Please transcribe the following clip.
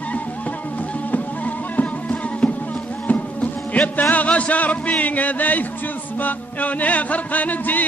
Ittaɣ-ac Ṛebbi ad ay-tekced ṣṣber, uni xerqan.